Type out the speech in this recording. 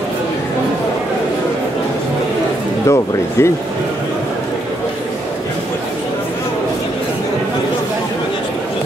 Добрый день.